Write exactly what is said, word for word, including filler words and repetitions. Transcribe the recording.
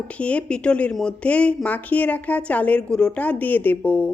উঠিয়ে পিটলির মধ্যে মাখিয়ে রাখা চালের গুঁড়োটা দিয়ে দেব।